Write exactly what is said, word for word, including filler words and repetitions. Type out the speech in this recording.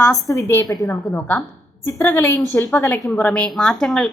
വാസ്തുവിദ്യയെ പറ്റി നമുക്ക് നോക്കാം. ചിത്രകലയും ശില്പകലയ്ക്കും പുറമെ മാറ്റങ്ങൾ.